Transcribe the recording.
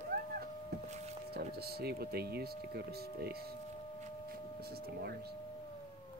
It's time to see what they used to go to space. This is to Mars.